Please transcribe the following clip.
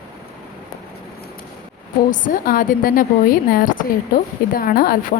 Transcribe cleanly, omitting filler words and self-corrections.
പൂസ് ആദ്യം തന്നെ പോയി നേർച്ചയിട്ടു. ഇതാണ്.